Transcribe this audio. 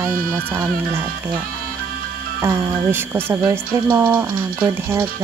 Mo sa aming lahat. Kaya wish ko sa birthday mo, good health.